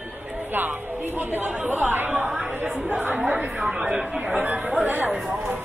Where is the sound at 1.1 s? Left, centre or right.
Right.